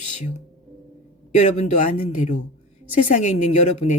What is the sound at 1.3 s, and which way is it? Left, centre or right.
A man's voice, left.